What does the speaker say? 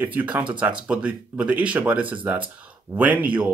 A few counterattacks, but the issue about this is that when your